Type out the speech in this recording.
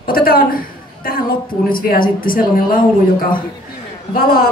Otetaan tähän loppuun nyt vielä sitten sellainen laulu, joka valaa.